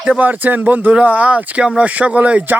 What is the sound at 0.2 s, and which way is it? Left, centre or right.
Speech, right.